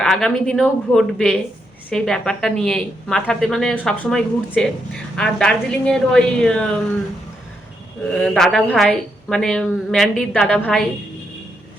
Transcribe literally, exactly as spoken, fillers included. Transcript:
আগামী দিনেও ঘটবে, সেই ব্যাপারটা নিয়েই মাথাতে মানে সবসময় ঘুরছে। আর দার্জিলিংয়ের ওই দাদা ভাই, মানে ম্যান্ডির দাদা ভাই।